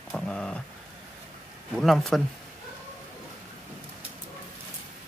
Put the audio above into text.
Khoảng 4-5 phân.